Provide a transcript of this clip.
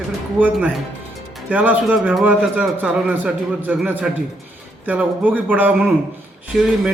कुवत नाही, त्यालासुद्धा व्यवहार त्याचा चालवण्यासाठी व जगण्यासाठी त्याला उपयोगी पडावा म्हणून शेळी.